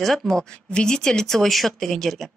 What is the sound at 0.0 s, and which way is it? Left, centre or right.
Speech, centre.